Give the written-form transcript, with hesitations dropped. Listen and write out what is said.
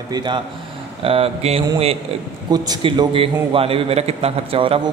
पे, या गेहूँ कुछ किलो गेहूँ उगाने पे मेरा कितना खर्चा हो रहा है, वो।